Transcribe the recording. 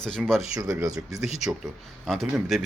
Saçım var şurada biraz yok. Bizde hiç yoktu. Anlatabiliyor muyum? Bir de